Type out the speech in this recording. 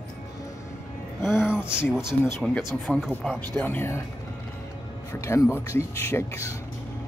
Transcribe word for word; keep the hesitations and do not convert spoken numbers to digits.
Uh, let's see what's in this one. Got some Funko Pops down here for ten bucks each. Yikes.